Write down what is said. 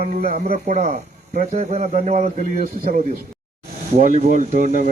అందరూ కూడా ప్రత్యేకమైన ధన్యవాదాలు తెలియజేస్తూ సెలవు తీసుకుంటాం. Volleyball tournament.